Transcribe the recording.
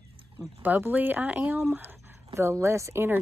bubbly I am, the less energy.